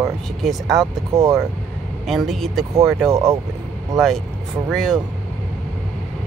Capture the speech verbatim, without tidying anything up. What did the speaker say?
She gets out the car and leave the car door open. Like, for real.